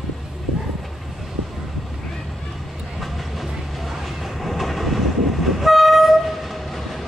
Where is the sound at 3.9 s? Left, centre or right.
Centre.